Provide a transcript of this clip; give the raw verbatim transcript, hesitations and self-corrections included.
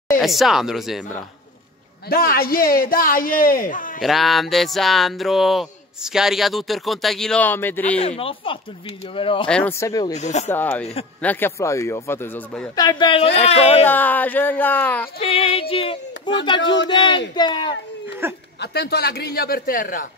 È Sandro sembra. Dai, dai! Grande Sandro! Scarica tutto il contachilometri. Eh, me l'ho fatto il video però. Eh, non sapevo che dove stavi. Neanche a Flavio io ho fatto che sono sbagliato. Dai bello, dai! Eccolo là, c'è là! Spingi! Butta giù un dente! Attento alla griglia per terra.